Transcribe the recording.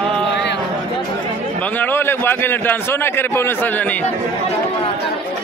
भंगड़ो ले भाग डांसो ना करे पौने सब जनी।